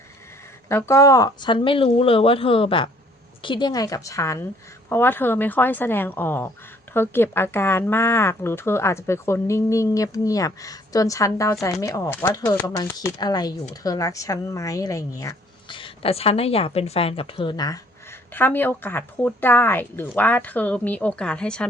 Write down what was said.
แล้วก็ฉันไม่รู้เลยว่าเธอแบบคิดยังไงกับฉัน เพราะว่าเธอไม่ค่อยแสดงออก เธอเก็บอาการมาก หรือเธออาจจะเป็นคนนิ่งๆ เงียบๆ จนฉันเดาใจไม่ออกว่าเธอกำลังคิดอะไรอยู่ เธอรักฉันไหมอะไรเงี้ย แต่ฉันน่ะอยากเป็นแฟนกับเธอนะ ถ้ามีโอกาสพูดได้ หรือว่าเธอมีโอกาสให้ฉัน